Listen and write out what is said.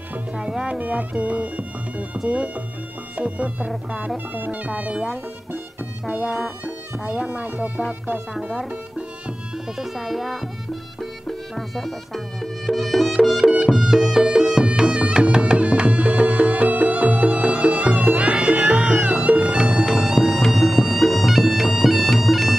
Saya lihat di situ tertarik dengan tarian. Saya mau coba ke sanggar, terus saya masuk ke sanggar.